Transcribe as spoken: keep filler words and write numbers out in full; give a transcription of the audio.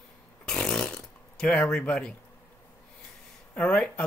To everybody. All right.